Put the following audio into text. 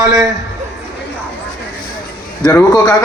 జరుగుకో కాక.